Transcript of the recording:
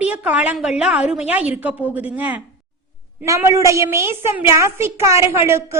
காலங்கள்ல அருமையா இருக்க போகுதுங்க. நம்மளுடைய மேசம் ராசிக்காரர்களுக்கு.